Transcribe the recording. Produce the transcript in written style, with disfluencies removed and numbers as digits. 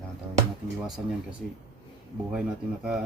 Kailangan talaga natin iwasan yan kasi buhay natin naka.